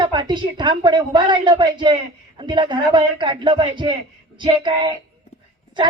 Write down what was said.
पाठीशी ठामपणे उभा राहिलं पाहिजे आणि तिला घराबाहेर काढलं पाहिजे. जे काय.